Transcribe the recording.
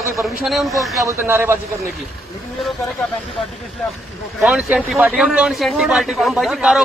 कोई परमिशन है उनको क्या बोलते हैं नारेबाजी करने की? लेकिन ये लोग कह रहे हैं कि आप एंटी पार्टी के, इसलिए आप रोक रहे हैं। कौन सी एंटी पार्टी? हम कौन सी एंटी पार्टी? हम भाई जी।